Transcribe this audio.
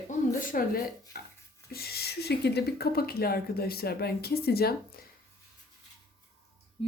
Onu da şöyle şu şekilde bir kapak ile arkadaşlar ben keseceğim.